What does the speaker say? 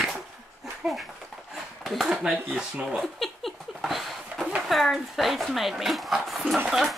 Did that make you snort? Your Farron's face made me snort.